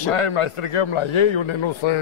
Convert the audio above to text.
Mai strigăm la ei, unde nu se